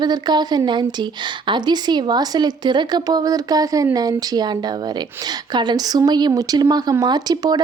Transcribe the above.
நன்றி. அதிசய வாசலை திறக்க போவதற்காக நன்றி ஆண்டவரே. கடன் சுமையை முற்றிலுமாக மாற்றி போட.